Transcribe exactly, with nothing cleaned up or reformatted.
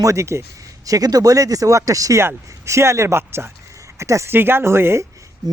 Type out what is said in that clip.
মোদিকে। সে কিন্তু বলে দিছে ও একটা শিয়াল, শিয়ালের বাচ্চা, একটা শৃগাল হয়ে।